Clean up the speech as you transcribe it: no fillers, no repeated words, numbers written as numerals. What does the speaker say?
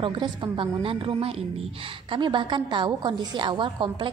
Progres pembangunan rumah ini. Kami bahkan tahu kondisi awal komplek.